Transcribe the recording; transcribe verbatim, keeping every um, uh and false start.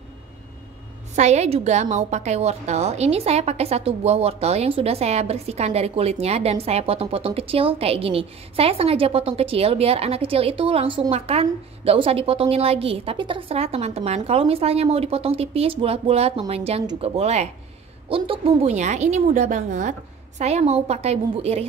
Saya juga mau pakai wortel. Ini saya pakai satu buah wortel yang sudah saya bersihkan dari kulitnya dan saya potong-potong kecil kayak gini. Saya sengaja potong kecil biar anak kecil itu langsung makan, gak usah dipotongin lagi. Tapi terserah teman-teman, kalau misalnya mau dipotong tipis, bulat-bulat, memanjang juga boleh. Untuk bumbunya ini mudah banget. Saya mau pakai bumbu iris.